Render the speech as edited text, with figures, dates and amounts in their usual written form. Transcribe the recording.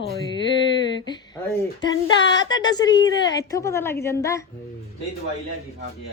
اوئے۔ ہائے۔ ٹھنڈا تہاڈا سریر، ایتھوں پتہ لگ جاندا۔ نہیں، دوائی لے کے کھا کے۔